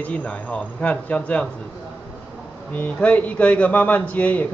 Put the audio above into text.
进来哈。你看像这样子，你可以一个一个慢慢接，也。